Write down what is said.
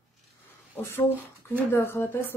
Ошол күнү дагы ходатайство.